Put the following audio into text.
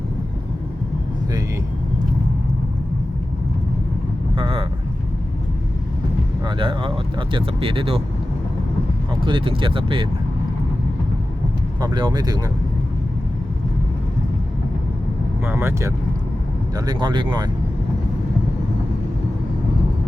สี่ ห้าเดี๋ยวเอา7 speed ให้ดู เอาขึ้นได้ถึง7 speed ความเร็วไม่ถึงอ่ะ มาไหม7เดี๋ยวเร่งความเร็วหน่อย